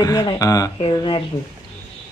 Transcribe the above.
തന്നെയാണ് ഏത് നേരത്ത്.